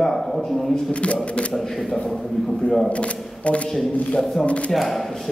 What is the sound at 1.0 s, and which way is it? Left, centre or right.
Speech, left.